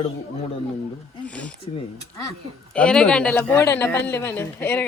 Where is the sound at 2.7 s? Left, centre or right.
Centre.